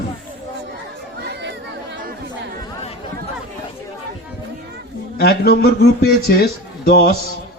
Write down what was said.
এক নম্বর গ্রুপ পেয়েছে 10।